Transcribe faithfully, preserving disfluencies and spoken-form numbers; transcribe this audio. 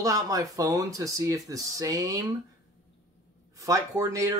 Pulled out my phone to see if the same fight coordinator.